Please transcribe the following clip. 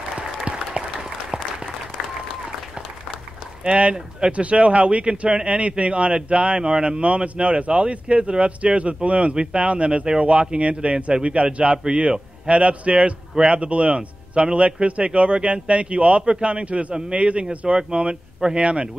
And to show how we can turn anything on a dime or on a moment's notice, all these kids that are upstairs with balloons, we found them as they were walking in today and said, we've got a job for you. Head upstairs, grab the balloons. So I'm going to let Chris take over again. Thank you all for coming to this amazing historic moment for Hammond.